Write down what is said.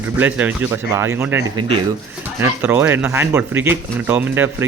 Dribble ശ്രമിച്ചു, പക്ഷേ ഭാഗ്യം കൊണ്ട് ഞാൻ ഡിഫെൻഡ് ചെയ്തു. അങ്ങനെ ത്രോ ആയിരുന്നു, hand ball, free kick. അങ്ങനെ ടോമിന്റെ ഫ്രീ.